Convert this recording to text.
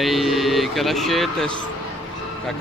Che la scelta è.